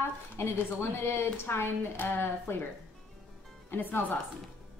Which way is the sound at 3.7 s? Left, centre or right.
Left.